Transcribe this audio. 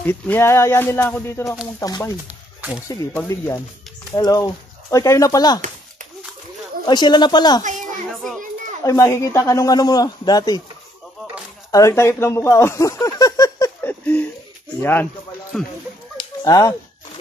Niyayaya nila ako dito raw ako magtambay. Oh, sige, pagbigyan. Hello. Oy, kayo na pala. Oy, sila na pala. Ay, makikita ka nung ano mo dati. Ay, takip ng mukha oh. Yan. Ah?